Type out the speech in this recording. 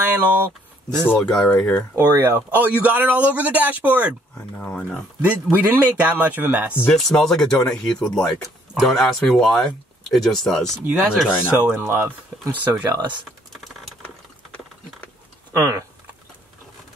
Final. This little guy right here. Oreo. Oh, you got it all over the dashboard. I know, I know. We didn't make that much of a mess. This smells like a donut Heath would like. Don't ask me why. It just does. You guys are so in love. I'm so jealous. Mm.